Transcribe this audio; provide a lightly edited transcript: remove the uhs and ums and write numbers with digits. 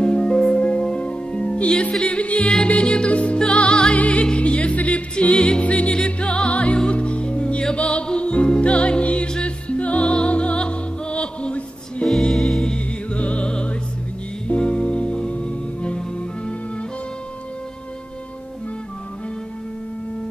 Если в небе нету стаи, если птицы не летают, небо будто ниже стало, опустилось вниз.